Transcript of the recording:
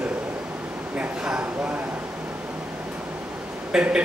นอ แนวทางว่า เป็น